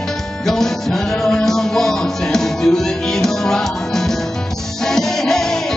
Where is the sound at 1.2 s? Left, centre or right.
Centre.